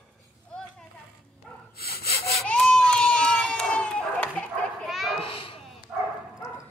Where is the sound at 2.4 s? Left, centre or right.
Centre.